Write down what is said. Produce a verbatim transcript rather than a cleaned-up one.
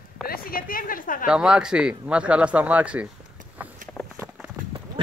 Ρε εσύ, γιατί έβγαλες τα γάντια; Τ' αμάξι, μας χαλάς τ' αμάξι.